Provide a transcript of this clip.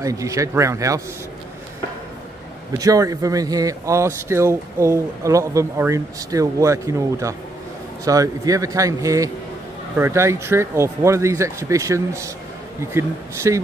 Engine shed, roundhouse. Majority of them in here are still all, a lot of them are in still working order. So if you ever came here for a day trip or for one of these exhibitions, you can see.